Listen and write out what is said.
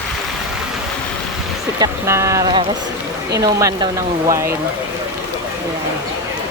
Sikat na inuman daw ng wine. Ayan.